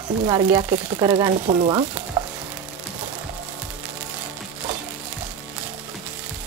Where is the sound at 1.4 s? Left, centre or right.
Right.